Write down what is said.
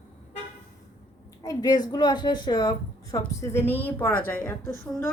এই ড্রেসগুলো আসলে সব সিজনেই পরা যায়, এত সুন্দর।